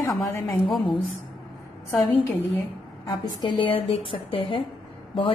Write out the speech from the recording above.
हमारे मैंगो मूस सर्विंग के लिए आप इसके लेयर देख सकते हैं। बहुत।